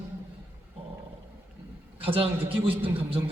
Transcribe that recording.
가장 느끼고 싶은 감정들.